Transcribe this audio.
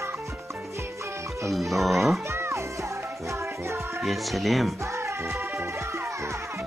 الله، يا سلام.